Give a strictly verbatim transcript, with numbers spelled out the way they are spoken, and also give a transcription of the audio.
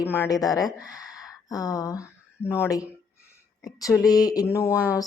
ಮಾಡಿದ್ದಾರೆ. ನೋಡಿ, ಆ್ಯಕ್ಚುಲಿ ಇನ್ನೂ.